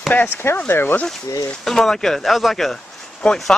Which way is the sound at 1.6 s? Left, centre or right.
Centre.